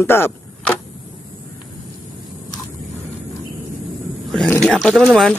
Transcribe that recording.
Mantap. Yang ini apa teman-teman?